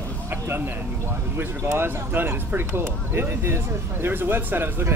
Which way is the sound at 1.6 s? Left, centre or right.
Right.